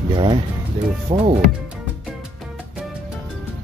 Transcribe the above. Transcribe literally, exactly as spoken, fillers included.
Guy, they were following.